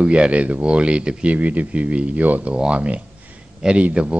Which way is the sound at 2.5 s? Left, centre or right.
Right.